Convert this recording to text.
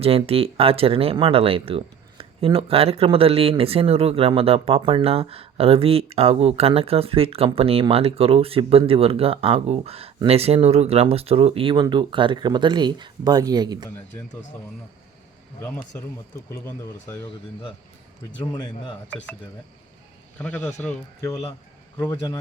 ಜಯಂತಿ ಆಚರಣೆ ಮಾಡಲಾಯಿತು. ಇನ್ನು ಕಾರ್ಯಕ್ರಮದಲ್ಲಿ ನೆಸೆನೂರು ಗ್ರಾಮದ ಪಾಪಣ್ಣ, ರವಿ ಹಾಗೂ ಕನಕ ಸ್ವೀಟ್ ಕಂಪನಿ ಮಾಲೀಕರು, ಸಿಬ್ಬಂದಿ ವರ್ಗ ಹಾಗೂ ನೆಸೆನೂರು ಗ್ರಾಮಸ್ಥರು ಈ ಒಂದು ಕಾರ್ಯಕ್ರಮದಲ್ಲಿ ಭಾಗಿಯಾಗಿದ್ದರು. ಜಯಂತ್ಯೋತ್ಸವವನ್ನು ಗ್ರಾಮಸ್ಥರು ಮತ್ತು ಕುಲಬಾಂಧವರ ಸಹಯೋಗದಿಂದ ವಿಜೃಂಭಣೆಯಿಂದ ಆಚರಿಸಿದ್ದೇವೆ. ಕನಕದಾಸರು ಕೇವಲ ಕುರುಬ ಜನಾಂಗ.